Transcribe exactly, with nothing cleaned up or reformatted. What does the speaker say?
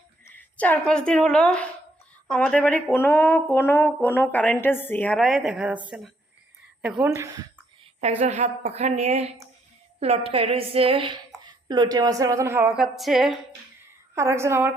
চার পাঁচ দিন হলো আমাদের বাড়ি কোনো কোনো কোনো কারেন্টের চেহারাই দেখা যাচ্ছে না। দেখুন, একজন হাত পাখা নিয়ে লটকায় রয়েছে, লোটে মাছের মতন হাওয়া খাচ্ছে। আর একজন আমার।